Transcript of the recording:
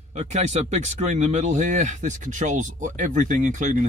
Okay, so big screen in the middle here. This controls everything, including the